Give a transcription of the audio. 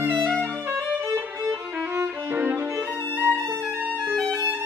(no speech)